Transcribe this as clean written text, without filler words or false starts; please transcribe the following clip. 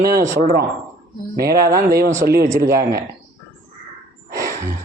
சொல்கிறோம். நேராக தான் தெய்வம் சொல்லி வச்சுருக்காங்க.